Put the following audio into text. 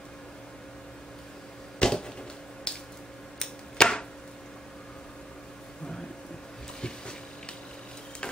Right.